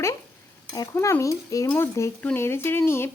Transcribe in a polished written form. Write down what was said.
এখন আমি এর মধ্যে একটু নেড়ে চেড়ে নিয়ে।